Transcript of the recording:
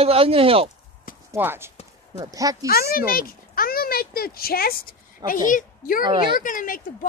I'm gonna help. Watch. We're gonna pack these. I'm gonna make the chest, and you're gonna make the.